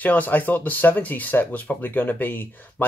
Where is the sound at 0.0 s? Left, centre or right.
Left.